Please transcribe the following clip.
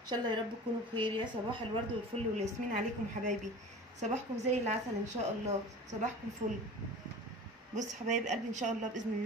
ان شاء الله يا رب تكونوا بخير. يا صباح الورد والفل والياسمين عليكم حبايبي، صباحكم زي العسل ان شاء الله، صباحكم فل. بص حبايب قلبي، ان شاء الله بإذن الله.